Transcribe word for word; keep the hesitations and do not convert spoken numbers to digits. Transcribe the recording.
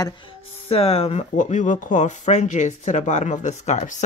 Some what we would call fringes to the bottom of the scarf. So